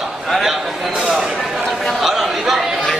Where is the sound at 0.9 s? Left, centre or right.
Centre.